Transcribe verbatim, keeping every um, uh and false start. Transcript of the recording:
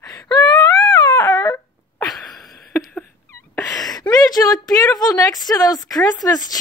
Midge, you look beautiful next to those Christmas trees.